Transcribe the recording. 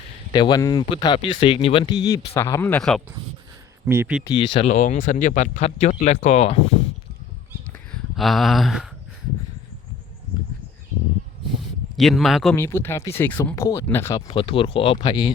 แต่วันพุทธาภิเษกนี่วันที่23นะครับ มีพิธีฉลองสัญญาบัตรพัดยศและก็ เย็นมาก็มีพุทธาภิเษกสมโภชนะครับ ขอโทษขออภัย